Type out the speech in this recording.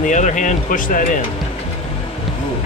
The other hand, push that in.